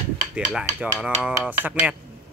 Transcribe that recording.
Tỉa lại cho nó sắc nét.